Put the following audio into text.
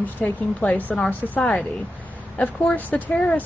Taking place in our society. Of course, the terrorists.